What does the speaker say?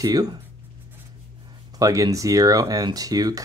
2. Plug in 0 and 2,